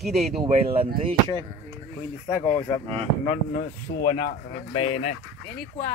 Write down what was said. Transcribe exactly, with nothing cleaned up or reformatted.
Chi dei due è l'antrice? Quindi sta cosa non, non suona bene. Vieni qua.